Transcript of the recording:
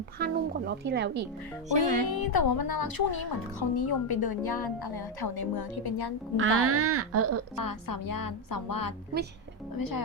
ผ้านุ่มกว่ารอบที่แล้วอีก ใช่ไหม อุ๊ยแต่ว่ามันน่ารักช่วงนี้เหมือนเขานิยมไปเดินย่านอะไรนะแถวในเมืองที่เป็นย่านกรุงเก่า เออเออ สามย่านสามวาด ไม่ใช่ ไม่ใช่